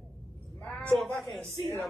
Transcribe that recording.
So if I can't see it, I'm